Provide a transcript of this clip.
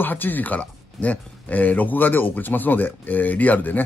18時からね、録画でお送りしますので、リアルでね。